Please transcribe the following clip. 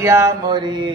मोरी।